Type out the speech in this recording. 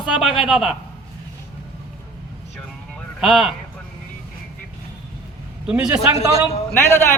सहभाग आहे दादा. हा, तुम्ही जे सांगता ना. नाही दादा.